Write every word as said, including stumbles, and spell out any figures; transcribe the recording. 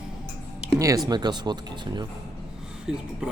Nie jest mega słodki, co nie? Jest poprawny.